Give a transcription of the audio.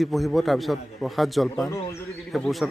পঢ়িব, তাৰপিছত প্ৰসাদ জলপান সেইবোৰ চব।